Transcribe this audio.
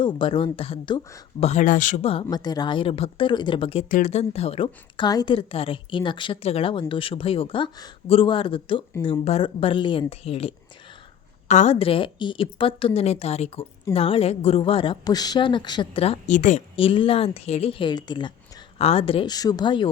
ಬರುವಂತಹದ್ದು ಬಹಳ ಶುಭ. ಮತ್ತು ರಾಯರ ಭಕ್ತರು ಇದರ ಬಗ್ಗೆ ತಿಳಿದಂಥವರು ಕಾಯ್ತಿರ್ತಾರೆ, ಈ ನಕ್ಷತ್ರಗಳ ಒಂದು ಶುಭಯೋಗ ಗುರುವಾರದೊತ್ತು ಬರಲಿ ಅಂತ ಹೇಳಿ. ಆದರೆ ಈ 21ನೇ ತಾರೀಕು ನಾಳೆ ಗುರುವಾರ ಪುಷ್ಯ ನಕ್ಷತ್ರ ಇದೆ, ಇಲ್ಲ ಅಂತ ಹೇಳಿ ಹೇಳ್ತಿಲ್ಲ. ಆದರೆ ಶುಭ.